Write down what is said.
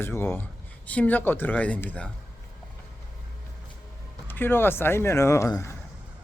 가지고 힘 잡고 들어가야 됩니다. 피로가 쌓이면은.